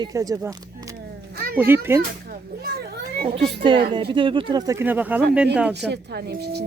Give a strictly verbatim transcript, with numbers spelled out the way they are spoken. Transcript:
Peki acaba? Bu hipin otuz T L. Bir de öbür taraftakine bakalım. Ben de alacağım. Taneymiş.